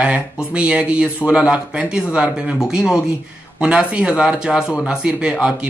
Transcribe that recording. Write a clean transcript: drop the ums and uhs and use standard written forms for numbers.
है उसमें यह है कि ये 16,35,000 रुपये में बुकिंग होगी, 79,479 रुपये आपकी।